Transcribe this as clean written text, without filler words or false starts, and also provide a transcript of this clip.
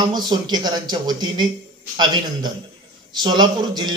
सोनकेकरांच्या वतीने अभिनंदन. सोलापूर जिल्ह्या.